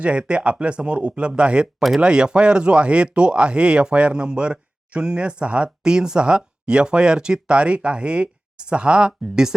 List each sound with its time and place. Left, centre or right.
0.0 s speech: right